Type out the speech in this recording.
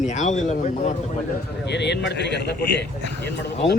ಯಾವುದಿಲ್ಲ ನನ್ನ ಮಗ. ಏನ್ ಮಾಡ್ತೀರಿ ಈಗ? ಅರ್ಧ ಕೋಟಿ ಏನ್ ಮಾಡ್ಬೇಕು? ಅವ್ನು.